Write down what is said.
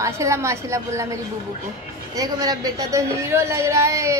माशाल्लाह माशाल्लाह बोलना मेरी बुबू को। देखो मेरा बेटा तो हीरो लग रहा है।